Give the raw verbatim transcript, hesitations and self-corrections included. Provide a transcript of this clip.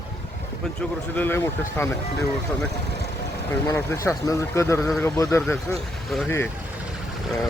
पंचक्रोशीला लय मोठं स्थान आहे, देवस्थान आहे. आणि मला वाटतं शासनाचं क दर्जाचं का ब दर्जाचं अं, हे आहे. अं,